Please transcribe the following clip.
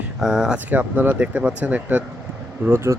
আজকে আপনারা দেখতে পাচ্ছেন একটা রৌদ্র।